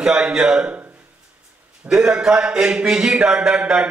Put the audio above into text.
क्या यार दे रखा है LPG dot dot dot.